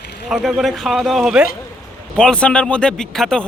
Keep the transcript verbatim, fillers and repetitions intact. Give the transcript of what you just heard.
হালকা করে খাওয়া দাওয়া হবে। পলসান্ডার মধ্যে বিখ্যাত।